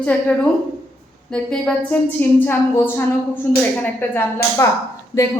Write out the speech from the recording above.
একটা রুম দেখতেই পাচ্ছেন, ছিমছাম গোছানো, খুব সুন্দর। এখানে একটা জানলা, বাহ দেখুন।